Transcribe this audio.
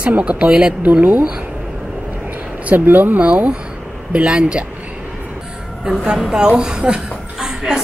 Saya mau ke toilet dulu sebelum mau belanja. Dan kamu tahu, pas.